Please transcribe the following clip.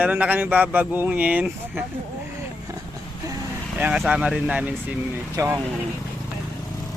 Meron na kami babagungin. Ayan, kasama rin namin si Chong.